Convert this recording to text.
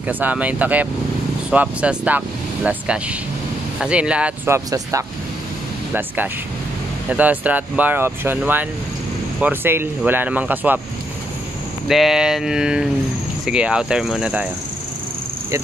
Kasama yung takip. Swap sa stock plus cash. As in, lahat swap sa stock plus cash. Ito, strut bar option 1. For sale, wala namang kaswap. Then, sige, outer muna tayo.